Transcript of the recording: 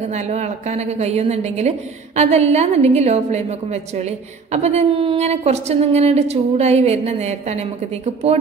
നല്ല അളക്കാനൊക്കെ കഴിയുന്നുണ്ടെങ്കിൽ, അതല്ലാന്നുണ്ടെങ്കിൽ ലോ ഫ്ലെയിമൊക്കെ വെച്ചോളി. അപ്പോൾ ഇതിങ്ങനെ കുറച്ചൊന്നിങ്ങനെ ചൂടായി വരുന്ന നേരത്താണ് നമുക്ക് ഇതിലേക്ക് പൊടി.